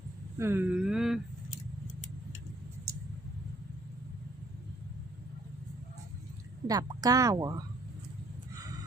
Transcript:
ดับ9เหรอ?